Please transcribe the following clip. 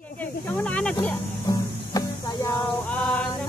Kamu na anak niya. Sayaw.